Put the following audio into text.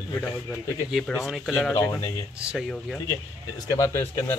Without velvet, ये brown एक colour आ जाएगा, है ये। सही हो गया, ठीक है। इसके बाद फिर इसके अंदर।